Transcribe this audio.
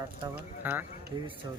58 23 14.